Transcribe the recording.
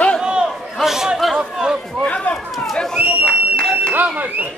Bravo, majstore!